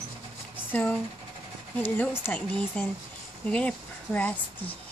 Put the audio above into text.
So it looks like this, and you're gonna press the